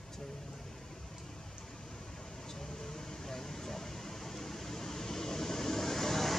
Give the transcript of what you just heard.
ចូលចូលលេងចប់។